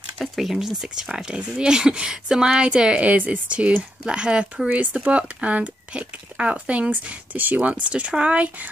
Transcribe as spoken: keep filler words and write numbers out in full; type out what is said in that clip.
for three hundred and sixty-five days of the year. So my idea is, is to let her peruse the book and pick out things that she wants to try.